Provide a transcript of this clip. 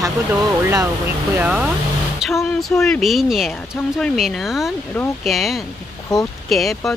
자구도 올라오고 있고요. 청솔민이에요. 청솔민은 이렇게 곧게 뻗.